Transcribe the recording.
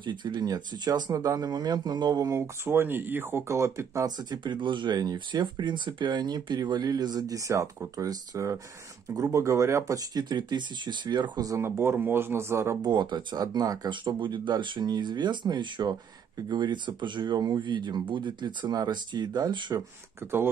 Или нет. Сейчас на данный момент на новом аукционе их около 15 предложений. Все, в принципе, они перевалили за десятку. То есть, грубо говоря, почти 3000 сверху за набор можно заработать. Однако, что будет дальше, неизвестно еще. Как говорится, поживем, увидим. Будет ли цена расти и дальше. Каталог.